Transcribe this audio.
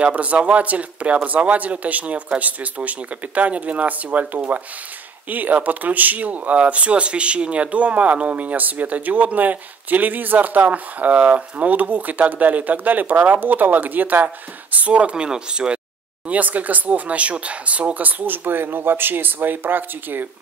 Преобразователю, точнее, в качестве источника питания 12-вольтового. И подключил все освещение дома, оно у меня светодиодное, телевизор там, ноутбук и так далее, и так далее. Проработало где-то 40 минут все это. Несколько слов насчет срока службы. Ну, вообще из своей практики.